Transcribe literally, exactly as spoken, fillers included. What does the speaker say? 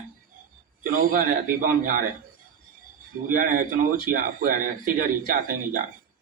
ကျွန်တော်တို့ကလည်းအသေအပျောက်များတယ်လူတွေကလည်းကျွန်တော်တို့ခြေရအဖွဲ့ကလည်းစိတ်ဓာတ်တွေကျဆင်းနေကြတယ်။